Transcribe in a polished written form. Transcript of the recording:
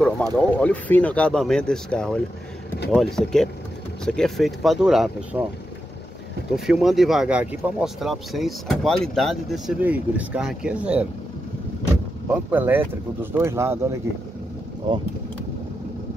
Cromado. Olha o fino acabamento desse carro, olha. Olha, isso aqui é feito para durar, pessoal. Tô filmando devagar aqui para mostrar para vocês a qualidade desse veículo. Esse carro aqui é zero. Banco elétrico dos dois lados, olha aqui. Ó.